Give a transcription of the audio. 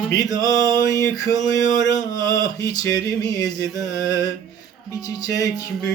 Bir dağ yıkılıyor ah içerimizde, bir çiçek.